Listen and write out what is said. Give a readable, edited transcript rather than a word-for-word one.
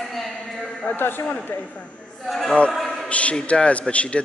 I thought she wanted the A-frame. Well, she does, but she did.